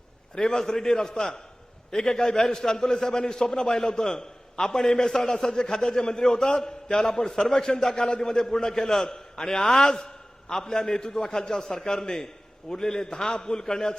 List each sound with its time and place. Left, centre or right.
0.3 s a man's voice: left